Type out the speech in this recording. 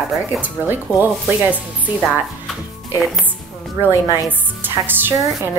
Fabric. It's really cool. Hopefully you guys can see that. It's really nice texture and